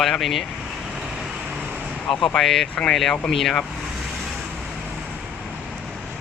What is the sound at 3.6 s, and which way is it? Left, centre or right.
Vehicle, centre.